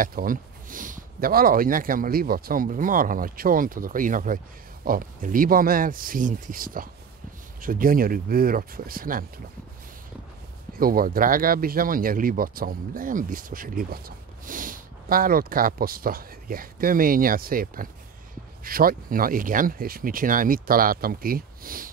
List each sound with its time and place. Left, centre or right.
0.0 s speech: right
10.8 s speech: right